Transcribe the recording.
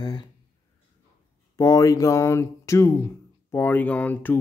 Porygon 2, Porygon 2।